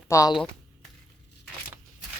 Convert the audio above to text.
Пало.